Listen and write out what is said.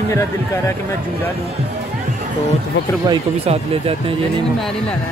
मेरा दिल कर रहा है कि मैं झूला लूँ, तो तफक्कुर भाई को भी साथ ले जाते हैं। ये नहीं, मैं नहीं लेना।